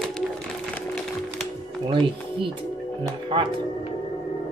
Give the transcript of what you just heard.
Only heat, not hot.